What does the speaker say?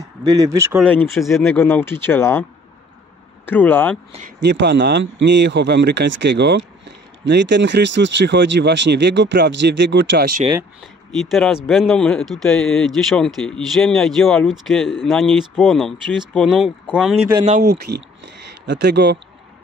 Byli wyszkoleni przez jednego nauczyciela, króla, nie Pana, nie Jehowy amerykańskiego. No i ten Chrystus przychodzi właśnie w Jego prawdzie, w Jego czasie. I teraz będą tutaj 10. I ziemia i dzieła ludzkie na niej spłoną, czyli spłoną kłamliwe nauki. Dlatego